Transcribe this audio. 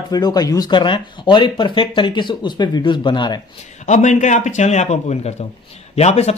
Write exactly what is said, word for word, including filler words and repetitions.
Video का use कर रहे हैं और एक परफेक्ट तरीके से उस पर वीडियोस बना रहे हैं। अब मैं इनका यहाँ पे चैनल यहाँ पे ओपन करता हूँ। यहाँ पे सबसे।